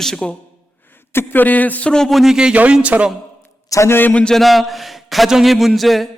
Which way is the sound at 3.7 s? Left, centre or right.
Left.